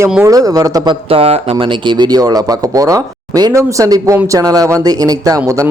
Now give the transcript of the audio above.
முழு விவரத்தை பற்றா நம்ம இன்னைக்கு வீடியோவில் பார்க்க போகிறோம். மீண்டும் சந்திப்போம். சேனலை வந்து இன்னைக்கு தான் முதன்